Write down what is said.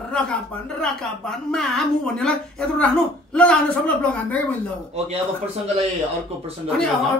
रकापान राकापान मामु भन्नेलाई यत्रो राख्नु ल हान्नु, सबलाई ब्लक हान्दै मैले ल। ओके, अब प्रसङ्गलाई अर्को प्रसङ्ग। अनि।